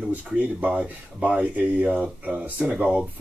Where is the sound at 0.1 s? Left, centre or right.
Right.